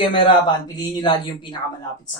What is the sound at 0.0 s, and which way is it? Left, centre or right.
Speech, left.